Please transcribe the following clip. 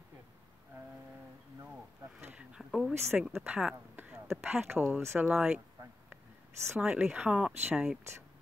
I always think the petals are like slightly heart-shaped.